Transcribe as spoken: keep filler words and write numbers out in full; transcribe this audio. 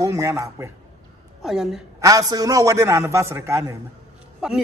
Ụmụ ya na-akwụ ya. Ọnya nne. A sịghị na wedding anniversary ka a na-eme.